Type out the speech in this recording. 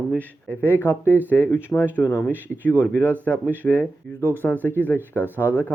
Almış. FA Cup'ta ise 3 maçta oynamış, 2 gol 1 asist yapmış ve 198 dakika sahada.